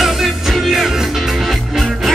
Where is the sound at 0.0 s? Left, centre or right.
Centre.